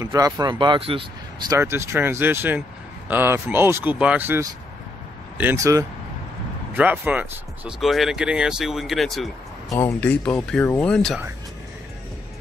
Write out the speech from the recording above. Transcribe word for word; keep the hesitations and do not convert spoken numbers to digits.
Some drop front boxes, start this transition uh, from old school boxes into drop fronts. So let's go ahead and get in here and see what we can get into. Home Depot Pier one type.